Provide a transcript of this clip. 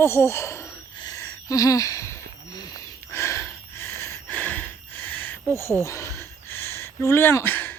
โอ้โห โอ้โห รู้เรื่อง